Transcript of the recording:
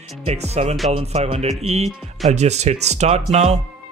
X7500E. I'll just hit start now.